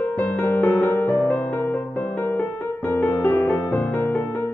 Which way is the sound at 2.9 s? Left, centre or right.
Left.